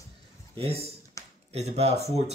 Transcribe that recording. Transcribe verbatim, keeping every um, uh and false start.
This is about fourteen.